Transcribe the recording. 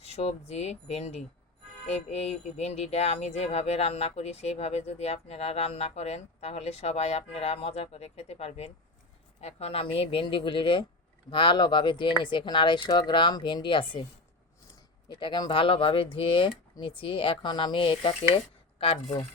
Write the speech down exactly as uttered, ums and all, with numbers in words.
সবজি ভেন্ডি। এই এই ভেন্ডিটা আমি যেভাবে রান্না করি সেইভাবে যদি আপনারা রান্না করেন তাহলে সবাই আপনারা মজা করে খেতে পারবেন। এখন আমি ভেন্ডিগুলিরে ভালোভাবে ধুয়ে নিচ্ছি। এখানে আড়াইশো গ্রাম ভেন্ডি আছে, এটাকে আমি ভালোভাবে ধুয়ে নিচ্ছি। এখন আমি এটাকে কাটবো।